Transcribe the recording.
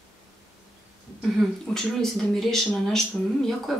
Učinilo se da miriše na nešto, jako je.